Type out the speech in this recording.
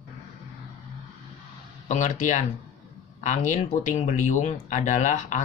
Pengertian. Angin puting beliung adalah